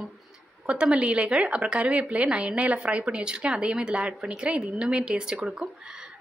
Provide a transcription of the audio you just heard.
கொத்தமல்லி இலைகள், அப்புறம் கருவேப்பிலையை நான் எண்ணெயில் ஃப்ரை பண்ணி வச்சுருக்கேன், அதையுமே இதில் ஆட் பண்ணிக்கிறேன். இது இன்னுமே டேஸ்ட்டு கொடுக்கும்.